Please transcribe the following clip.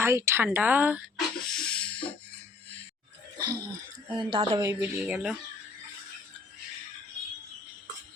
ভাই ঠান্ডা। দাদাভাই বেরিয়ে গেল।